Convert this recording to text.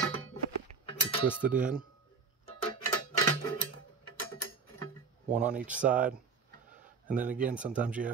You twist it in, one on each side. And then again, sometimes you